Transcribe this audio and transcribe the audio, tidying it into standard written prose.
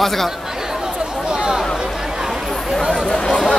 適合。